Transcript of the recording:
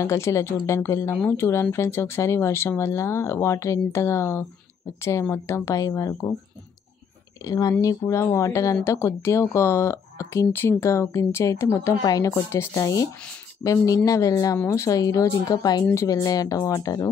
కలిసి ఇలా చూడడానికి వెళ్ళాము. చూడండి ఫ్రెండ్స్, ఒకసారి వర్షం వల్ల వాటర్ ఎంతగా వచ్చాయో మొత్తం పై వరకు. ఇవన్నీ కూడా వాటర్ అంతా కొద్దిగా ఒక ఇంచు, ఇంకా ఒక ఇంచు అయితే మొత్తం పైనకు వచ్చేస్తాయి. మేము నిన్న వెళ్ళాము. సో ఈరోజు ఇంకా పైనుంచి వెళ్ళాయట వాటరు.